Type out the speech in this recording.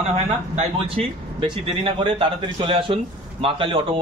হয় না, তাই বলছি বেশি দেরি না করে তাড়াতাড়ি চলে আসুন মা কালী অটো।